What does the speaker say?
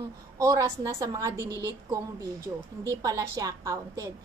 Oras na sa mga dinilit kong video. Hindi pala siya counted.